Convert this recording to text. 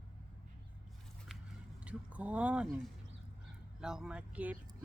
ทุกคน เรามาเก็บ